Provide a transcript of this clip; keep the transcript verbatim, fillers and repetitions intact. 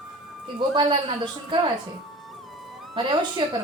કે ગોપાલલાલના દર્શન કરવા છે, મારે અવશ્ય કરવા.